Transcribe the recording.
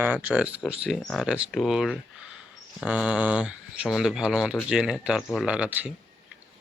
Choice করছি আর S2-র সম্বন্ধে ভালো মতো জেনে তারপর লাগাচ্ছি।